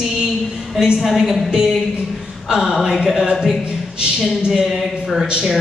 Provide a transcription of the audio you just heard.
And he's having a big, like a big shindig for a charity.